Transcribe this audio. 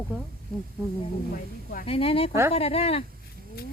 แล้ว ไหนไหนไหนของป้าดาด้านะ